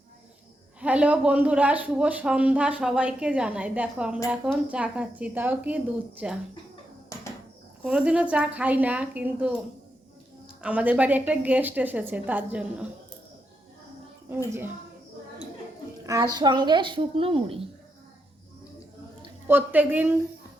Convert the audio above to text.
Hello বন্ধুরা, শুভ সন্ধ্যা সবাইকে জানাই। দেখো আমরা এখন চা খাচ্ছি, তাও কি দুধ চা। কোনোদিনও চা খাই না, কিন্তু আমাদের বাড়ি একটা গেস্ট এসেছে তার জন্য। ওই যে, আর সঙ্গে শুকনো মুড়ি। প্রত্যেক দিন।